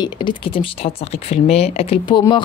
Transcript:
ريت كي تمشي تحط ساقك في الماء اك ال peau.